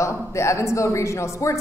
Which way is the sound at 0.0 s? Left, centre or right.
Left.